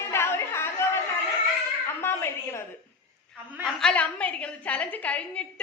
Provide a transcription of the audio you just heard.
ആ ഒരു ഹാങ് ഓവറിലാണ് അമ്മാമ്മ ഇരിക്കണത്. അല്ല, അമ്മ ഇരിക്കണത്. ചലഞ്ച് കഴിഞ്ഞിട്ട്.